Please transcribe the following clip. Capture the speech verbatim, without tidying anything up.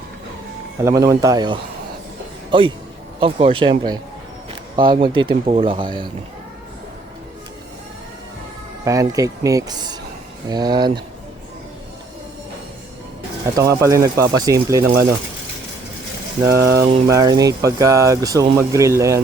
Alam mo naman tayo. Oy! Of course, syempre. Pag magtitimpura ka, ayan. Pancake mix. Ayan. Ito nga pala yung nagpapasimple ng ano, ng marinade pagka gusto mo mag-grill. Ayan.